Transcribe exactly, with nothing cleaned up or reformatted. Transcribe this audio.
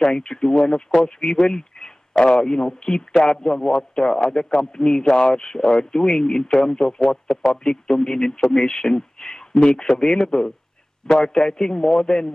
trying to do. And of course, we will, uh, you know, keep tabs on what uh, other companies are uh, doing in terms of what the public domain information makes available. But I think more than